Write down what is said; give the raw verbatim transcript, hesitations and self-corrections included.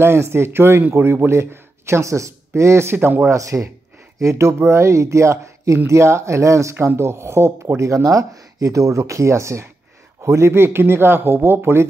এলায়েন্সতে join কৰিবলৈ চান্সেছ বেছি ডাঙৰ আছে। এইটোৰ পৰাই এতিয়া ইণ্ডিয়া এলায়েন্স খানটো হোপ কৰি কিনে এইটো ৰখি আছে। হ'লে বি কেনেকা হ'ব।